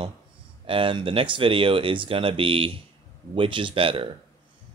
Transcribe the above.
And the next video is going to be which is better,